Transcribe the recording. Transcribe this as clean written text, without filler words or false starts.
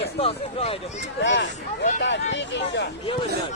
Стас, играй идет. Да, вот так, ближе еще. Белый мяч.